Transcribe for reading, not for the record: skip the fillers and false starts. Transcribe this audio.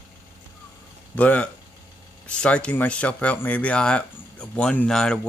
But psyching myself out, maybe I one night a